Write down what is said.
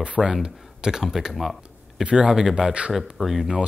A friend to come pick him up. If you're having a bad trip or you know